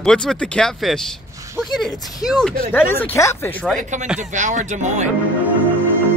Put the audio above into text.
What's with the catfish? Look at it, it's huge. That is a catfish, right? It's going to come and devour Des Moines.